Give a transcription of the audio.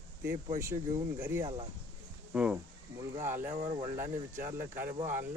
ते पैसे घेऊन घरी आला. हो. मुलगा आल्यावर वडिलांनी विचारलं, का रे बा, आणले?